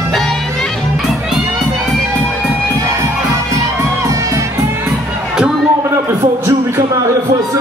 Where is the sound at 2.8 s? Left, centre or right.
Right.